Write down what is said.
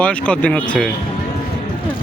বয়স কতদিন হচ্ছে?